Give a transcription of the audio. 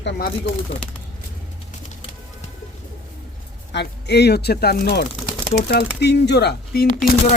একটা মাদি কবুতর, আর এই হচ্ছে তার নর। টোটাল 3 জোড়া, তিন জোড়া।